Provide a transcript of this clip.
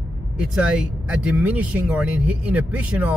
It's a diminishing or an inhibition